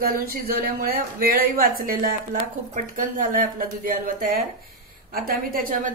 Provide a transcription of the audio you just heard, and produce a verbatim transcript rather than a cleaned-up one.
घालून शिजवल्यामुळे वेळही वाचलेला आहे आपला, खूप पटकन झालाय आपला दुधी हलवा तयार. आता मी त्याच्यामध्ये.